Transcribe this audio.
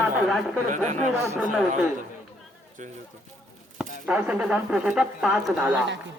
आता या ठिकाणी दुसरी धाव पूर्ण होते. चेंज होतो. धावसंख्या जाऊन पोहोचते 5 धावा.